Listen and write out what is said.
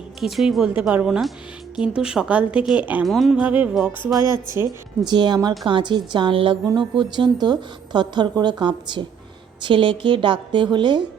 কিছুই বলতে পারবো না। কিন্তু সকাল থেকে এমনভাবে বক্স বাজাচ্ছে যে আমার কাঁচের জানলাগুলো পর্যন্ত থরথর করে কাঁপছে। ছেলেকে ডাকতে হলে।